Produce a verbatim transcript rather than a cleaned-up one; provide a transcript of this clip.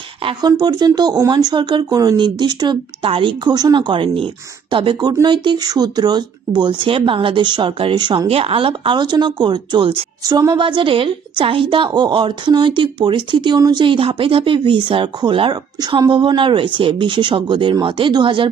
এখন পর্যন্ত ওমান সরকার কোনো নির্দিষ্ট তারিখ ঘোষণা করেনি। তবে কূটনৈতিক সূত্র বলছে, বাংলাদেশ সরকারের সঙ্গে আলাপ আলোচনা চলছে। শ্রমবাজারের চাহিদা ও অর্থনৈতিক পরিস্থিতি অনুযায়ী ধাপে ধাপে ভিসা খোলার সম্ভাবনা রয়েছে। বিশেষজ্ঞদের মতে, দু।